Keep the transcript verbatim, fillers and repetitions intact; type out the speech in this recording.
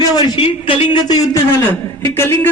वर्षी कलिंगचं युद्ध झालं. हे कलिंग.